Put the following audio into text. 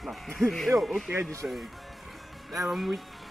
Na, jó, oké, egy is elég. Nem, amúgy.